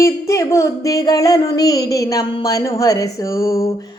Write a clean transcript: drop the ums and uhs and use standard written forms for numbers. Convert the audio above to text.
ವಿದ್ಯೆ ಬುದ್ಧಿಗಳನ್ನು ನೀಡಿ ನಮ್ಮನು ಹರಸು.